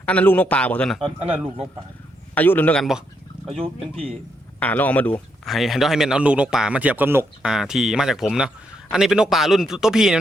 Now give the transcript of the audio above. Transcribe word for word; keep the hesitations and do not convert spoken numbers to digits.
อันนั้นลูกนกป่าบ่ตัวนั้น อันอันนั้นลูกนกป่า อายุรุ่นเดียวกันบ่ อายุเป็นพี่ อ่าลองเอามาดูให้ให้เดี๋ยวให้เม่นเอาลูกนกป่ามาเทียบกับนกอ่าที่มาจากผมเนาะอันนี้เป็นนกป่ารุ่นตัวพี่เนี่ย.